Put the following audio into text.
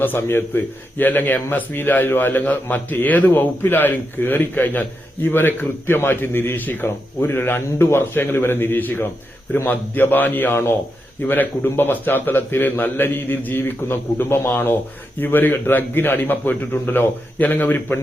സമയത്ത് അല്ലെങ്കിൽ MSVയിലായാലും അല്ലെങ്കിൽ മറ്റ് ഏത് വകുപ്പിലായാലും കയറിക്കഴിഞ്ഞാൽ ഇവരെ കൃത്യമായിട്ട് നിരീക്ഷിക്കണം. ഒരു 2 വർഷങ്ങൾ ഇവരെ നിരീക്ഷിക്കണം. ഒരു മദ്യപാനിയാണോ, ഇവരെ കുടുംബ പശ്ചാത്തലത്തിൽ നല്ല രീതിയിൽ ജീവിക്കുന്ന കുടുംബമാണോ, ഇവർ ഡ്രഗിന് അടിമപ്പെട്ടിട്ടുണ്ടല്ലോ, അല്ലെങ്കിൽ ഇവർ